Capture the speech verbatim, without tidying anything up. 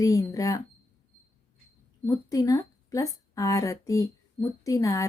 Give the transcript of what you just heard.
ಮುತ್ತಿನ ಪ್ಲಸ್ ಆರತಿ, ಮುತ್ತಿನ.